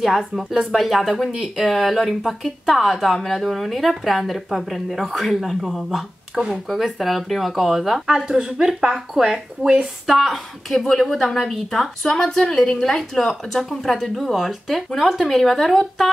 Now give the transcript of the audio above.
Entusiasmo, l'ho sbagliata, quindi l'ho rimpacchettata, me la devono venire a prendere e poi prenderò quella nuova. Comunque questa era la prima cosa. Altro super pacco è questa che volevo da una vita. Su Amazon le ring light l'ho già comprate due volte. Una volta mi è arrivata rotta.